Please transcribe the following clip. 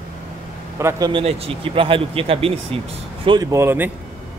Pra caminhonetinha aqui, pra Hiluxinha cabine simples. Show de bola, né?